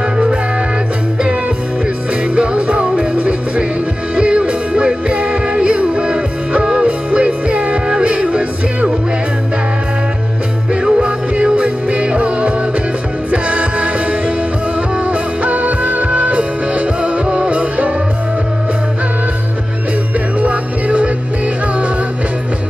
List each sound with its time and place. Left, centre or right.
2.3 s music: right
10.7 s music: right
20.3 s music: right